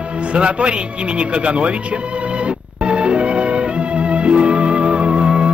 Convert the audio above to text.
Санаторий имени Кагановича.